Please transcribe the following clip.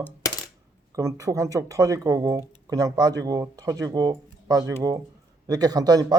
그러면 툭 한쪽 터질 거고 그냥 빠지고 터지고 빠지고 이렇게 간단히.